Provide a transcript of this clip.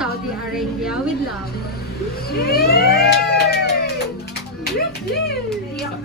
Saudi Arabia with love.